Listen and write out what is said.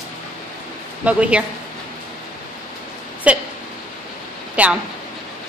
Mowgli, here. Sit. Down.